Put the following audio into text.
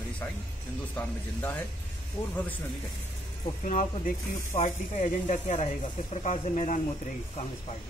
साई हिंदुस्तान में जिंदा है और भविष्य में भी रहेगी। उपचुनाव को देखते हुए पार्टी का एजेंडा क्या रहेगा, किस प्रकार से मैदान में उतरेगी कांग्रेस पार्टी?